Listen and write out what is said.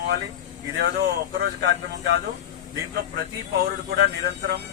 ఇదేదో ఒక్కరోజు కార్యక్రమం కాదు. దీంట్లో ప్రతి పౌరుడు కూడా నిరంతరం.